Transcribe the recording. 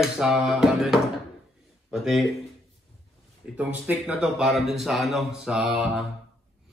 Sa akin. Pati itong stick na to para din sa ano, sa